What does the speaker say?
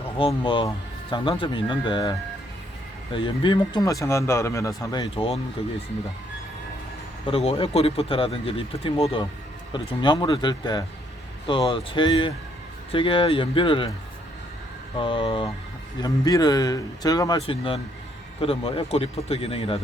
조금 뭐 장단점이 있는데 연비 목적만 생각한다 그러면 상당히 좋은 그게 있습니다. 그리고 에코리프트라든지 리프팅 모드, 그리고 중량물을 들 때 또 최대 연비를 절감할 수 있는 그런 뭐 에코리프트 기능이라든지.